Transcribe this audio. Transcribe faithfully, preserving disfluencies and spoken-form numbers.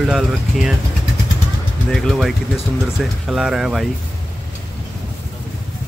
डाल रखी हैं, देख लो भाई कितने सुंदर से खिला रहा है भाई।